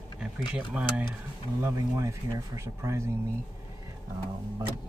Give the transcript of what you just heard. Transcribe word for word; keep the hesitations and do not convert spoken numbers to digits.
I appreciate my loving wife here for surprising me, um, but